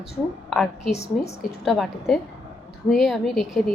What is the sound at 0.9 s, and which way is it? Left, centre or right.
Speech, left.